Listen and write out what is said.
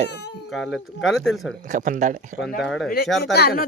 કાલે, કાલે તેલ સડે. પંદાડે. પંદાડે 4 તારીખે.